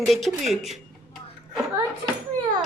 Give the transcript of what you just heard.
Elindeki büyük. O çıkmıyor.